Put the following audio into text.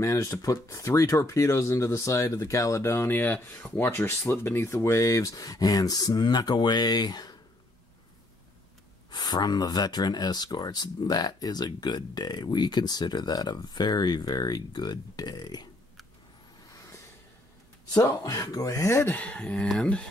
Managed to put 3 torpedoes into the side of the Caledonia, watch her slip beneath the waves, and snuck away from the veteran escorts. That is a good day. We consider that a very, very good day. So, go ahead and